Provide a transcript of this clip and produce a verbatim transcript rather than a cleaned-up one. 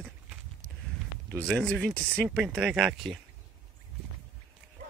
duzentos e vinte e cinco para entregar aqui.